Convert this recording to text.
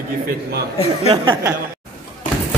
Fit, ma.